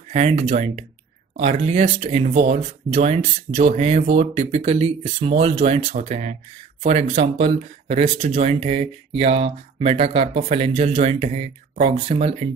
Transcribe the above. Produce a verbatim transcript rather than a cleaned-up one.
Hand joint. Earliest involve joints जो हैं वो typically small joints होते हैं। For example wrist joint है या मेटाकार्पोफैलेंजियल जॉइंट है, प्रॉक्सिमल।